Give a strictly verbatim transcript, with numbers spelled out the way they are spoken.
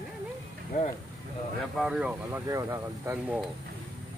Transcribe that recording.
Eh, kaya pareho, kalaki yun, nakalitan mo.